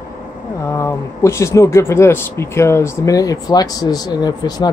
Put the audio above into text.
Which is no good for this, because the minute it flexes and if it's not